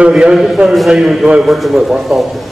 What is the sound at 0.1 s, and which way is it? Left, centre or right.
A man's voice, centre.